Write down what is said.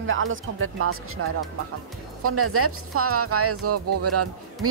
Wir alles komplett maßgeschneidert machen. Von der Selbstfahrerreise, wo wir dann